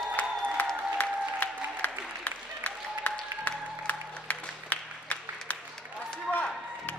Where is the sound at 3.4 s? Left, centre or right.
Left.